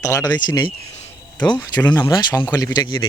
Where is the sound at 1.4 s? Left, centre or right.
Centre.